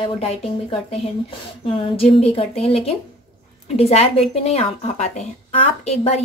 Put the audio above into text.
वो डाइटिंग भी करते हैं, जिम भी करते हैं, लेकिन डिज़ायर वेट पे नहीं आ पाते हैं। आप एक बार।